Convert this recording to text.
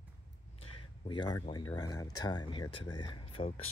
We are going to run out of time here today, folks.